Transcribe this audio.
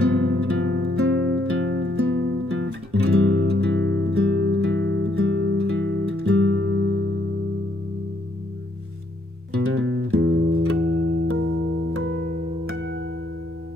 (no speech)